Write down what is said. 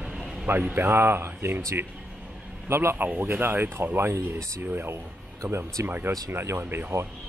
賣月餅啊，應節。粒粒牛我記得喺台灣嘅夜市都有，咁又唔知賣幾多錢啦，因為未開。